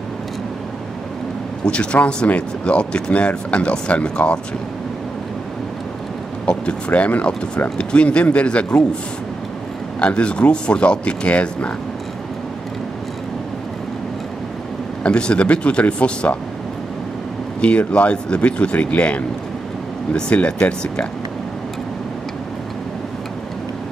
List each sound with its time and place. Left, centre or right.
1.6 s speech: left
6.4 s speech: centre
6.9 s speech: left
7.7 s speech: left
9.9 s speech: left
15.0 s speech: left
17.6 s speech: left